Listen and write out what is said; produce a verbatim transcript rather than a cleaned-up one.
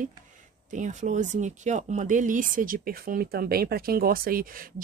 Tem a florzinha aqui, ó, uma delícia de perfume também, pra quem gosta aí.